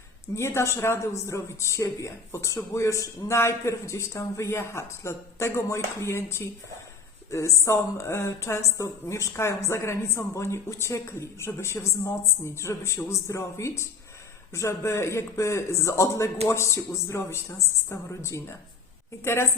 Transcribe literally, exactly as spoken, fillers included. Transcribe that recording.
Nie dasz rady uzdrowić siebie. Potrzebujesz najpierw gdzieś tam wyjechać. Dlatego moi klienci są, często mieszkają za granicą, bo oni uciekli, żeby się wzmocnić, żeby się uzdrowić, żeby jakby z odległości uzdrowić ten system rodziny. I teraz